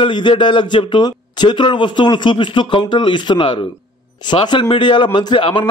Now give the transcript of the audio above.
ఇదే డైలాగ్ చెబుతూ చేతులను వస్తువులు చూపిస్తూ కౌంటర్లు ఇస్తున్నారు. సోషల్ మీడియాలో మంత్రి అమర్నాథ్.